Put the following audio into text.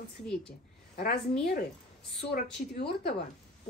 Цвете. Размеры с 44 по